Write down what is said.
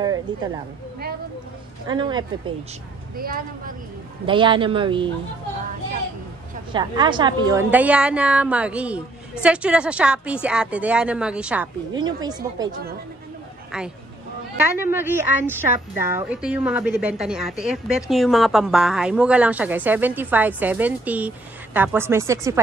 Dito lang. Meron. Anong FB page? Diana Marie. Diana Marie. Shopee. Shopee yun. Diana Marie. Search nyo na sa Shopee si ate. Diana Marie Shopee. Yun yung Facebook page mo? Ay. Diana Marie and Shop daw. Ito yung mga binibenta ni ate. If bet nyo yung mga pambahay, mura lang siya guys. 75, 70. Tapos may 65.